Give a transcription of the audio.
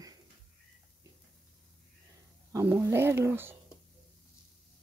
A molerlos.